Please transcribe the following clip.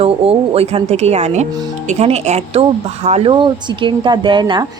তো ও ওইখান থেকেই আনে। এখানে এত ভালো চিকেনটা দেয় না।